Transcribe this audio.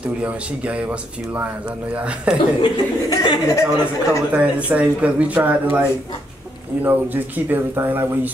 Studio and she gave us a few lines. I know y'all she told us a couple things to say because we tried to, like, you know, just keep everything like where you.